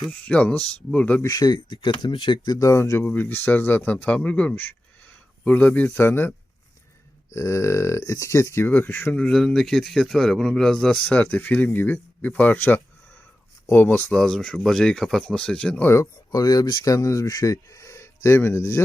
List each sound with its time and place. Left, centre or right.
0.1 s speech: centre
1.3 s speech: left
2.6 s speech: left
3.0 s speech: left
7.3 s speech: left
8.6 s speech: left
9.2 s a man's voice: centre
11.0 s speech: centre
14.1 s speech: centre
16.3 s speech: left
16.8 s speech: left